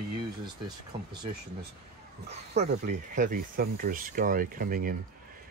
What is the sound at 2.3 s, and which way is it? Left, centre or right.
Speech, centre.